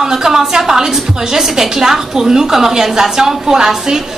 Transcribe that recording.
On a commencé à parler du projet, c'était clair pour nous comme organisation, pour l'AC,